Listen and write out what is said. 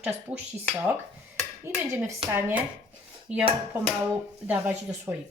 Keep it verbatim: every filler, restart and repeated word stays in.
Czas puści sok i będziemy w stanie ją pomału dawać do słoików.